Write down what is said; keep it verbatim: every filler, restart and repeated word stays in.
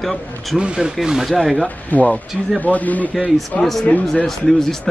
आप झूम करके मजा आएगा। वाह, चीजें बहुत यूनिक है। इसकी ये स्लीव्स है, स्लीव्स इस